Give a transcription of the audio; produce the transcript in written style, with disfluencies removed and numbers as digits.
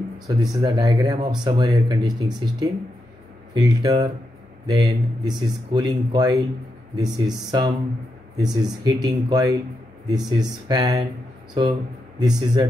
So this is the diagram of summer air conditioning system. Filter, then this is cooling coil, this is sump, this is heating coil, this is fan. So this is a